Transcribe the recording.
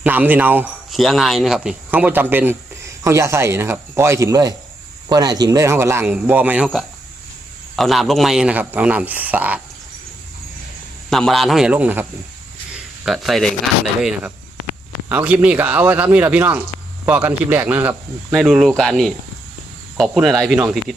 น้ำมันสิเน่าเสียง่ายนะครับนี่เฮาบ่จำเป็นเฮาอย่าใส่นะครับปล่อยถิ่มเลยปล่อยไหนถิ่มเลยเฮาก็ล้างบ่อใหม่เฮาก็ เอาน้ำลงใหม่นะครับ เอาน้ำสะอาด น้ำบาดาลเฮาเนี่ยลงนะครับ ก็ใส่ได้งานได้เลยนะครับ เอาคลิปนี้ก็เอาไว้ซ้ำนี้ละพี่น้องพอกันคลิปแรกนะครับ ในฤดูกาลนี้ ขอบคุณหลายๆพี่น้องที่ติด